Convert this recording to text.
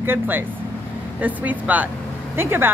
Good place. The sweet spot. Think about